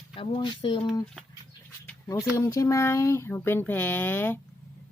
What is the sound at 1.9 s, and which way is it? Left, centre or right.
Speech, centre.